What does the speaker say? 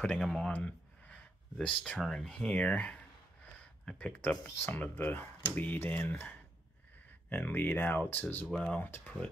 Putting them on this turn here, I picked up some of the lead in and lead outs as well to put.